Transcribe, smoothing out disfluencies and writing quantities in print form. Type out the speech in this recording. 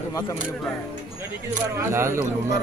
எல்லாருக்கும் ஒன்று.